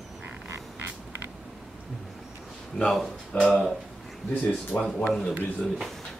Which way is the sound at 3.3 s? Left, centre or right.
Left.